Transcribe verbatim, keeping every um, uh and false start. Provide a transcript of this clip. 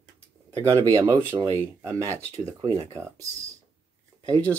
They're gonna be emotionally a match to the Queen of Cups. Page of